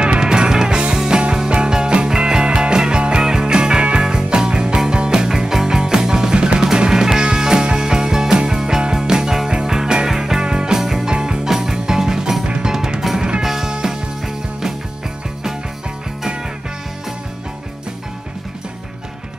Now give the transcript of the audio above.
(no speech)